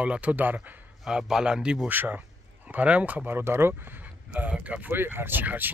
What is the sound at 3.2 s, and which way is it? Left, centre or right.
Speech, right.